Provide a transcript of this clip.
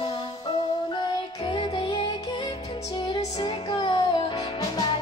오늘 그대에게 편지를 쓸 거예요.